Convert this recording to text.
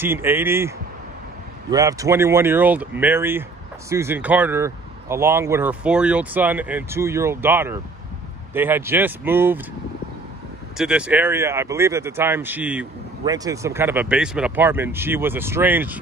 1980, you have 21-year-old Mary Susan Carter, along with her 4-year-old son and 2-year-old daughter. They had just moved to this area. I believe at the time she rented some kind of a basement apartment. She was estranged.